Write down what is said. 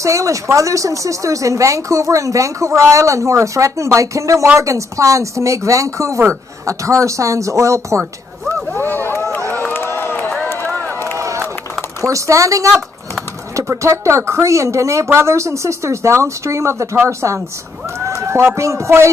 Salish brothers and sisters in Vancouver and Vancouver Island who are threatened by Kinder Morgan's plans to make Vancouver a tar sands oil port. We're standing up to protect our Cree and Dene brothers and sisters downstream of the tar sands who are being poisoned.